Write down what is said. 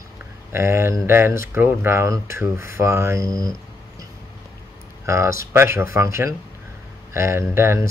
And then scroll down to find a special function, and then